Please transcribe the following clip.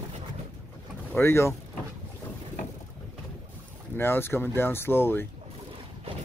There you go. Now it's coming down slowly.